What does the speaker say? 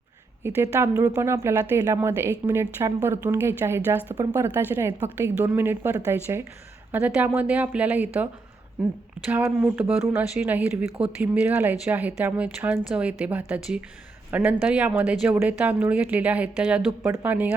इथे तांदूळ पण आपल्याला तेलामध्ये 1 मिनिट छान परतून घ्यायचे आहे. जास्त पण परतायचे नाहीत, फक्त 1-2 मिनिट परतायचे आहे. आता त्यामध्ये आपल्याला इथं छान मूठ भरून अशी ना हिरवी कोथिंबीर घालायची आहे, त्यामुळे छान चव येते भाताची. आणि नंतर यामध्ये जेवढे तांदूळ घेतलेले आहेत त्याच्या दुप्पट पाणी.